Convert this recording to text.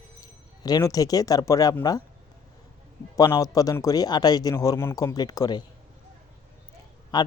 রেণু থেকে তারপরে আমরা পোনা উৎপাদন করি 28 দিন হরমোন কমপ্লিট করে।